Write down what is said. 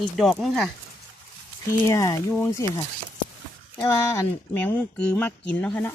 อีกดอกนึงค่ะ เพียอยู่จังซี่ค่ะ แต่ว่าอันแมงมุมกือมักกินเนาะค่ะเนาะ